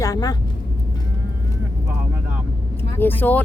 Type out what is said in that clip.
จ้ะมา ผู้บ่าวมาดาม นี่โซด